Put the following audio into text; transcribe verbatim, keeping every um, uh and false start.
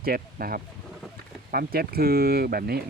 เจ็ตนะครับ ปั๊มเจ็ตคือแบบนี้